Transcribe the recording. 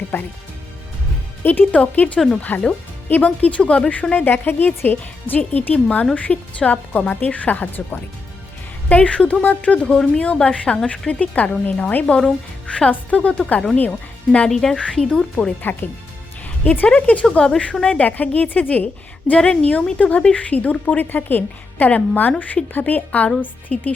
পারে। এটি ত্বকের জন্য ভালো এবং কিছু গবেষণায় দেখা গিয়েছে যে এটি মানসিক চাপ কমাতে সাহায্য করে। তাই শুধুমাত্র ধর্মীয় বা সাংস্কৃতিক কারণে নয়, বরং স্বাস্থ্যগত কারণেও নারীরা সিঁদুর পরে থাকেন। এছাড়া কিছু গবেষণায় দেখা গিয়েছে যে যারা নিয়মিতভাবে সিঁদুর পরে থাকেন তারা মানসিকভাবে আরও।